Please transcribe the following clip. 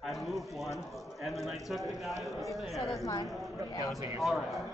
I moved one, and then I took the guy that was there. So there's mine. Yeah, those are yours. All right.